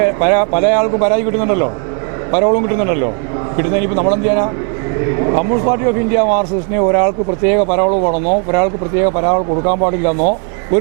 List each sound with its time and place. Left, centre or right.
0.0 s speech: right